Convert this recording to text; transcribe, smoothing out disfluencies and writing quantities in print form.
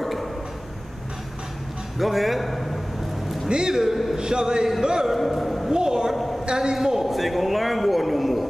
Go ahead. Neither shall they learn war anymore. So they ain't gonna learn war no more.